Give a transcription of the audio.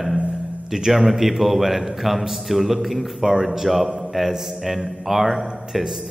The German people when it comes to looking for a job as an artist.